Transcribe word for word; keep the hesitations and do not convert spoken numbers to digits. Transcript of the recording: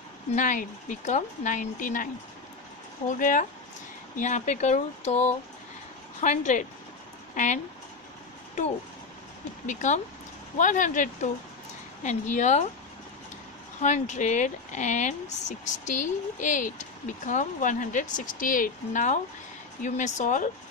nine become ninety nine हो गया। यहाँ पे करूँ तो hundred and two, it become one hundred two, and here hundred and sixty eight become one hundred sixty eight. Now you may solve.